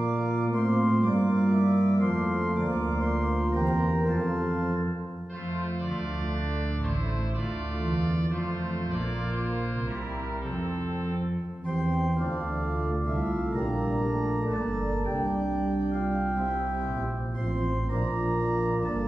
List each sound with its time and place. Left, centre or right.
0.0 s organ: centre
0.7 s organ: right
1.4 s organ: centre
4.5 s organ: right
12.0 s organ: centre
13.6 s organ: centre
15.3 s organ: centre
15.9 s organ: left
18.5 s organ: centre